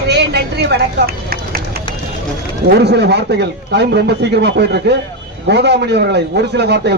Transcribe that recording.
நன்றி, வணக்கம். ஒரு சில வார்த்தைகள், டைம் ரொம்ப சீக்கிரமா போயிட்டு இருக்கு. கோதாமணி அவர்களை ஒரு சில வார்த்தைகள்.